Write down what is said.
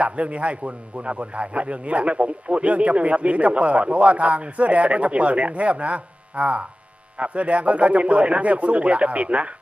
จัดเรื่องนี้ให้คุณคนไทยฮะเรื่องนี้แหละ ไม่ผมพูด เรื่องจะปิดหรือจะเปิด เพราะว่าทางเสื้อแดงก็จะเปิดกรุงเทพนะ เสื้อแดงก็จะเปิดกรุงเทพสู้ จะปิดนะ